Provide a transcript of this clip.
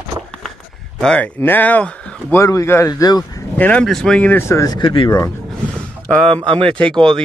All right, now what do we got to do? And I'm just winging this, so this could be wrong. I'm going to take all